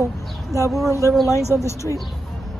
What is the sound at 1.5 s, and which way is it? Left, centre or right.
Speech, left.